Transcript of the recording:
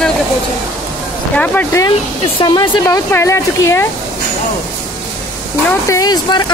के कोच है। यहाँ पर ट्रेन इस समय से बहुत पहले आ चुकी है, 9:23 पर।